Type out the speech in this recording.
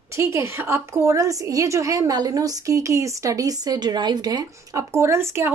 ठीक है, अब कोरल्स ये जो है मैलिनोस्की की स्टडीज से डिराइव्ड है। अब कोरल्स क्या